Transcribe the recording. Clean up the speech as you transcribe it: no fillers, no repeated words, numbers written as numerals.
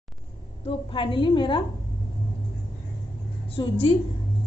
तो फाइनली मेरा सूजी।